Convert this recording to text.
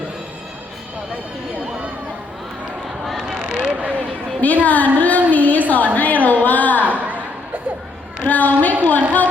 นิทานเรื่องนี้สอนให้เราว่า เราไม่ควรเข้า